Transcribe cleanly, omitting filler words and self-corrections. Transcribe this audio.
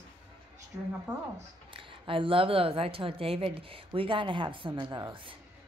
String of pearls. I love those. I told David we got to have some of those.